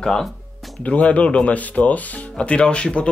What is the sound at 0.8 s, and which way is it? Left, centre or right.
Speech, left.